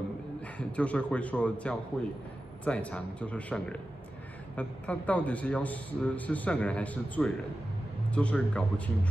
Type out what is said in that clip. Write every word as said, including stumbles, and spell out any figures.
就是会说教会在场就是圣人，那他到底是要是是圣人还是罪人，就是搞不清楚。